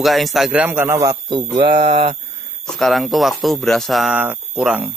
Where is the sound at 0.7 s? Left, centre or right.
Right.